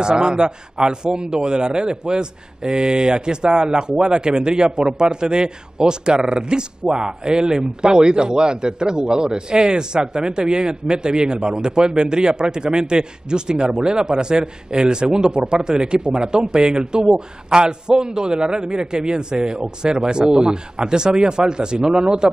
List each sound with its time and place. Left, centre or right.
0.0 s a man's voice: right